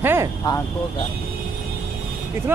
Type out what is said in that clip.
है? आंखों का। इतना।